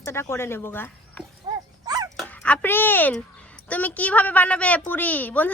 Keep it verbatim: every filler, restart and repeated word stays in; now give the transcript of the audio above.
করে নেবো গা। আফরিন, তুমি কিভাবে বানাবে পুরি বন্ধু?